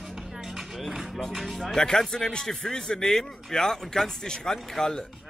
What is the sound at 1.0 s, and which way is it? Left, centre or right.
Music, centre.